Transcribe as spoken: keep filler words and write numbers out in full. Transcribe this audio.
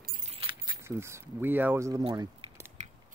Since wee hours of the morning.